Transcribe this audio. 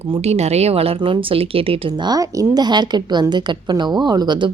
முடி நிறைய வளரணும்னு சொல்லி கேட்டுகிட்டு இருந்தா. இந்த ஹேர் கட் வந்து கட் பண்ணவும் அவளுக்கு வந்து.